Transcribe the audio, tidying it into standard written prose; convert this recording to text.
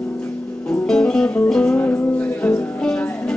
(no speech)